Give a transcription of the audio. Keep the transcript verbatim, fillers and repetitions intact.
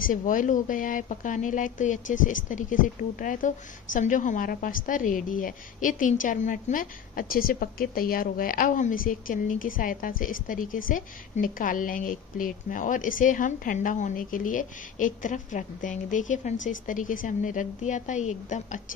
से बॉयल हो गया है पकाने लायक, तो ये अच्छे से इस तरीके से टूट रहा है, तो समझो हमारा पास्ता रेडी है। ये तीन चार मिनट में अच्छे से पक के तैयार हो गया। अब हम इसे एक छलनी की सहायता से इस तरीके से निकाल लेंगे एक प्लेट में और इसे हम ठंडा होने के लिए एक तरफ रख देंगे। देखिए फ्रेंड्स, इस तरीके से हमने रख दिया था, ये एकदम अच्छे।